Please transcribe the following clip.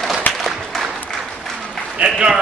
Edgar.